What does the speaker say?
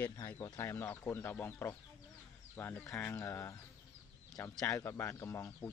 ហើយក៏ថ្លែងអំណរអគុណដល់បងប្រុសបាទនៅខាងចំចៅក៏បានកំងពូ។